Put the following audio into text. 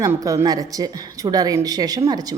നമുക്കതൊന്ന് അരച്ച് ചൂടാറിയതിന് ശേഷം അരച്ച്.